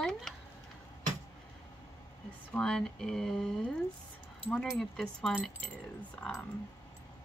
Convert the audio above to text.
This one is, I'm wondering if this one is,